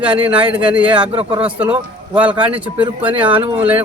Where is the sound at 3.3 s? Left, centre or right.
Right.